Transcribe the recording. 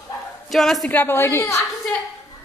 Do you want us to grab a leg each? No, I can do it.